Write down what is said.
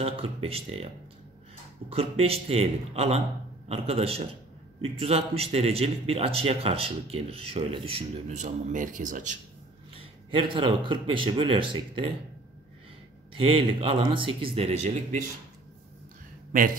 45T yaptı. Bu 45T'lik alan arkadaşlar 360 derecelik bir açıya karşılık gelir. Şöyle düşündüğünüz zaman merkez açı. Her tarafı 45'e bölersek de T'lik alana 8 derecelik bir merkez.